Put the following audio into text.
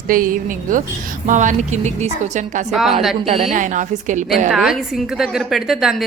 Day evening మా వాడిని కిందికి తీసుకొచ్చాను, కాసేపు ఆడుకుంటాడని ఆయన ఆఫీస్కి వెళ్ళిపోయారు. తాగి సింక్ దగ్గర పెడితే దాన్ని.